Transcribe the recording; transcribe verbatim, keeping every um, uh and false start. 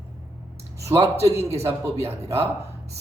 수학적인 계산법이 아니라.